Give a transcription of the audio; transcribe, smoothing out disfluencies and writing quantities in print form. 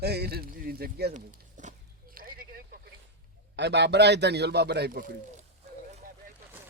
એ જગ્યા છે ભાઈ. આ બાબરા ધનિયોલ બાબરા પકડ્યું.